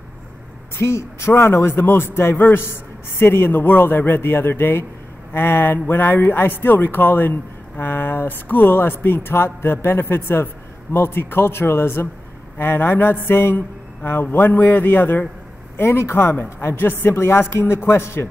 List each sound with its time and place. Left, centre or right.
0.7 s a man's voice: left